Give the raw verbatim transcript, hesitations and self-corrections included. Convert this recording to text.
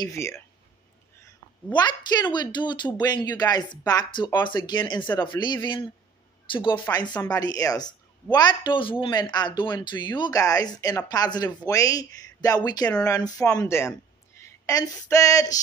What can we do to bring you guys back to us again instead of leaving to go find somebody else? What those women are doing to you guys in a positive way that we can learn from them. Instead,